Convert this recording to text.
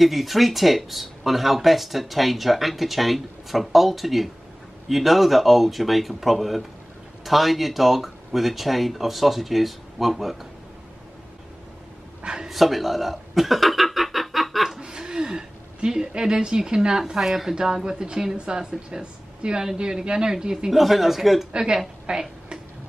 Give you 3 tips on how best to change your anchor chain from old to new. You know the old Jamaican proverb, tying your dog with a chain of sausages won't work. Something like that. It is, you cannot tie up a dog with a chain of sausages. Do you want to do it again, or do you think? I think that's good. Okay, all right.